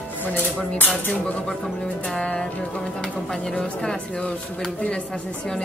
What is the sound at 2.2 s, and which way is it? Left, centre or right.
A woman's voice, centre.